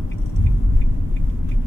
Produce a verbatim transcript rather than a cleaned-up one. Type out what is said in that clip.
(no speech)